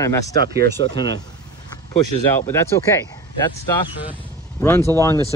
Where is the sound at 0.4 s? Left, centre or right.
Right.